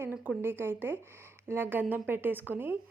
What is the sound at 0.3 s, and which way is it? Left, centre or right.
A woman's voice, right.